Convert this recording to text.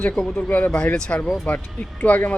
যে কবুতরগুলো বাইরে ছাড়বো, বাট একটু আগে।